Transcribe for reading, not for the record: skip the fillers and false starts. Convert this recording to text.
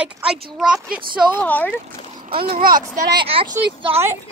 I dropped it so hard on the rocks that I actually thought.